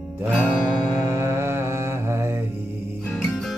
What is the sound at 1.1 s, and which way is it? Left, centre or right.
Mantra, right.